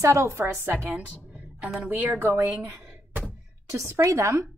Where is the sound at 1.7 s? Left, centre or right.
Right.